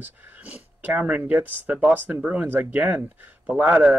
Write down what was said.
Cameron gets the Boston Bruins again. Bellata